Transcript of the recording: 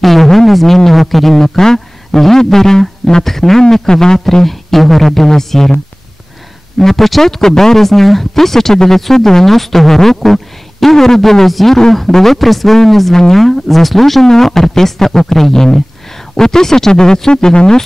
І його незмінного керівника, лідера, натхненника ватри Ігора Білозіра. На початку березня 1990 року Ігору Білозіру було присвоєно звання заслуженого артиста України. У 1990